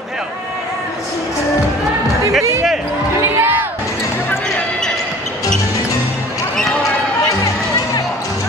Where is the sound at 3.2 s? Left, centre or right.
Right.